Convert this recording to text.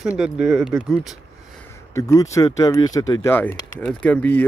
That the good terriers that they die. And it can be.